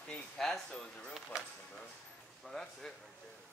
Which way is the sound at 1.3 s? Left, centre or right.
Centre.